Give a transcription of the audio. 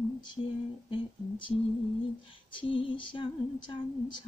前进，气象战场。